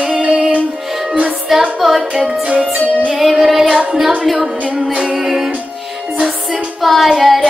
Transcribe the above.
Мы с тобой, как дети, невероятно влюблены. Засыпая.